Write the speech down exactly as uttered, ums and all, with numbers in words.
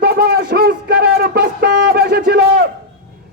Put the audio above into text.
দফা সংস্কারের প্রস্তাব এসেছিল।